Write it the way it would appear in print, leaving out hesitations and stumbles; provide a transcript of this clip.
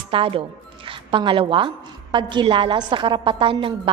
Estado. Pangalawa, pagkilala sa karapatan ng